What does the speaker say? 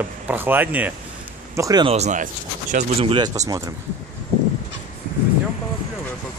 Прохладнее. Ну, хрен его знает. Сейчас будем гулять, посмотрим. Днем была клевая.